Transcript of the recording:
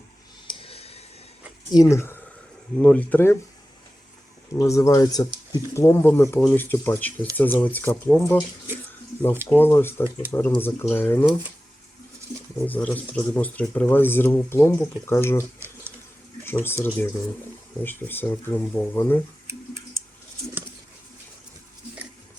IN 03 називається, під пломбами повністю пачка. Ось це заводська пломба. Навколо ось так папером заклеєно. Зараз продемонструю. При вас зірву пломбу, покажу, що всередині. Бачите, все опломбоване.